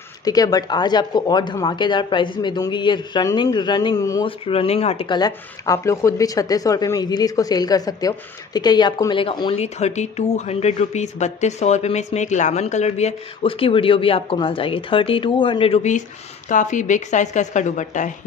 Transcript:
ठीक है। बट आज आपको और धमाकेदार प्राइसेस में दूंगी। ये running most running article है, आप लोग खुद भी 3600 रुपये में इजीली इसको सेल कर सकते हो, ठीक है। ये आपको मिलेगा ओनली 3200 रुपीज़, 3200 रुपये में। इसमें एक लेमन कलर भी है, उसकी वीडियो भी आपको मिल जाएगी। 3200 रुपीज़, काफ़ी बिग साइज़ का इसका दुपट्टा है।